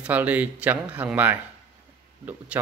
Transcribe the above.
Pha lê trắng hàng mài, độ trong.